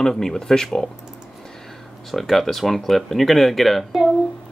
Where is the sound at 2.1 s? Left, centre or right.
Centre.